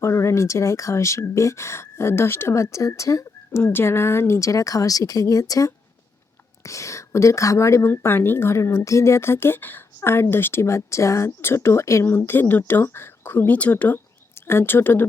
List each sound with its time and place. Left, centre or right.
0.0 s a woman's voice: left
3.7 s a woman's voice: left
14.4 s a woman's voice: left